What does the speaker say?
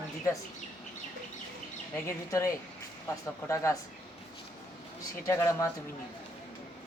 আমি দিতেছি। ব্যাগের ভিতরে 5 লক্ষ টাকা আছে, সেই টাকাটা মা তুমি নিও।